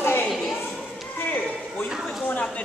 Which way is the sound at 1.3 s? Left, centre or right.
Left.